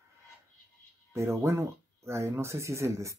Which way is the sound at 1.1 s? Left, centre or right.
Right.